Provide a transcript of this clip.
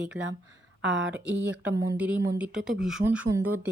দেখলাম। আর এই একটা মন্দির, এই মন্দিরটা তো ভীষণ সুন্দর।